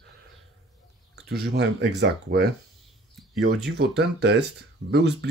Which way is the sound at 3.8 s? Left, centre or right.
Right.